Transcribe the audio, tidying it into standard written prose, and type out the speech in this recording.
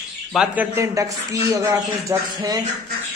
बात करते हैं डक्स की। अगर आपके डक्स हैं।